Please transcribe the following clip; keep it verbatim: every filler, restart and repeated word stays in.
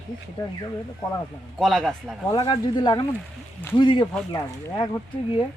সেটা হিসাবে হলো কলা গাছ লাগানো। কলা গাছ লাগানো। কলা গাছ যদি লাগানো, দুই দিকে ফল লাভ হবে। এক হচ্ছে গিয়ে।